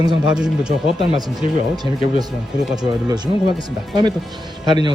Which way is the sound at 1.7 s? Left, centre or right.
Centre.